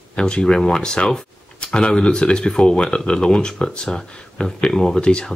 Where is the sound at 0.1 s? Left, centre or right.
Centre.